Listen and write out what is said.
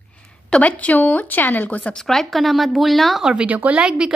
तो बच्चों, चैनल को सब्सक्राइब करना मत भूलना और वीडियो को लाइक भी।